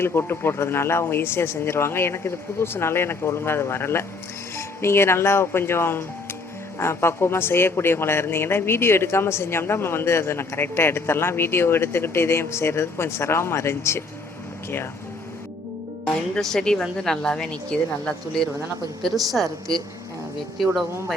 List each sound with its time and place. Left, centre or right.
0.0 s speech: left
16.0 s a woman's voice: centre
19.0 s a woman's voice: centre